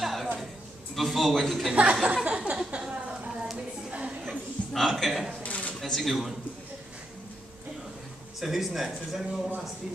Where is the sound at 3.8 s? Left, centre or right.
Right.